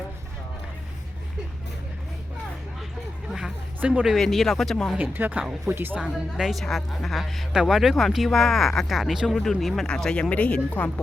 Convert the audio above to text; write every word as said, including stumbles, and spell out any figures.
นะคะซึ่งบริเวณนี้เราก็จะมองเห็นเทือกเขาฟูจิซังได้ชัดนะคะ แต่ว่าด้วยความที่ว่าอากาศในช่วงฤดูนี้มันอาจจะยังไม่ได้เห็นความปก